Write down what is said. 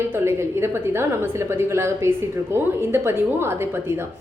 தொல்லைகள், இதை பற்றி தான் நம்ம சில பதிவுகளாக பேசிகிட்டு இருக்கோம். இந்த பதிவும் அதை பற்றி தான்.